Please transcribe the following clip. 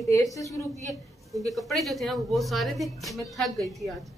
देर से शुरू किए क्योंकि कपड़े जो थे ना वो बहुत सारे थे, तो मैं थक गई थी आज।